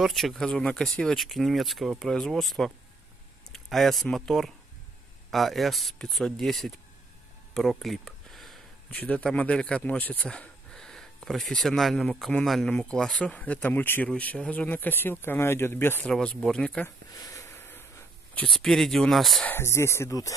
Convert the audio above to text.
Обзорчик газонокосилочки немецкого производства AS Motor AS510 ProClip. Значит, эта моделька относится к профессиональному коммунальному классу. Это мульчирующая газонокосилка. Она идет без травосборника. Значит, спереди у нас здесь идут